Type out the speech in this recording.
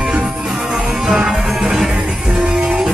(no speech)